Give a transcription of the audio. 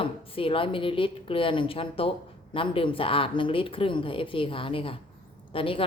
400 มิลลิลิตร เกลือ 1 ช้อนโต๊ะ น้ำดื่มสะอาด 1 ลิตรครึ่งค่ะ FC ค่ะนี่ค่ะ ตอนนี้ก็